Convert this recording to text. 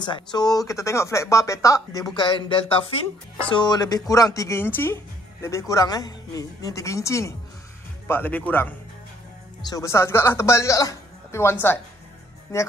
Side. So kita tengok flat bar petak, dia bukan delta fin. So lebih kurang 3 inci. Lebih kurang eh. Ni 3 inci ni. Nampak lebih kurang. So besar jugalah, tebal jugalah. Tapi one side. Ni.